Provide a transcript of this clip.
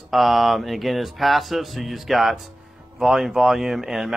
And again, it's passive, so you just got volume, volume, and